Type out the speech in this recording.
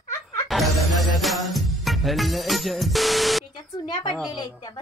त्याच्या चुन्या पडलेल्या आहेत त्या.